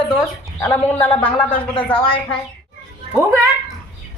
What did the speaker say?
দোষ, এলা মোর এলা বাংলাদেশ বোধহয় যাওয়াই খায়। হবে।